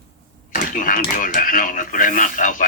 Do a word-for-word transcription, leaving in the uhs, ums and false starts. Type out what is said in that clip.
อยู่หางเดียวแหละนอกนั้นผู้ใดมากเอาไป